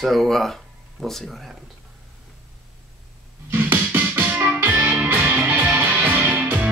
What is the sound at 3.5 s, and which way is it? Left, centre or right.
Music, right.